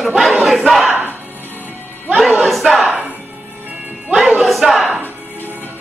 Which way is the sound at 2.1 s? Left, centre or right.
Centre.